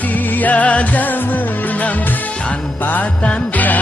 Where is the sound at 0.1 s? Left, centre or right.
Left.